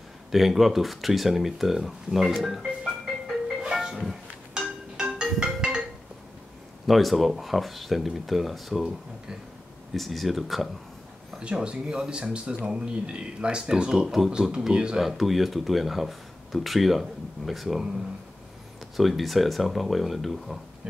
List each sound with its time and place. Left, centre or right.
0.3 s speech: centre
3.7 s music: centre
4.9 s marimba: centre
6.9 s speech: centre
9.9 s speech: centre
11.3 s speech: right
14.0 s speech: centre
15.0 s speech: centre
18.9 s speech: centre